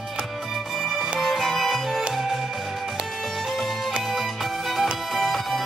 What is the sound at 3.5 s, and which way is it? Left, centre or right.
Music, centre.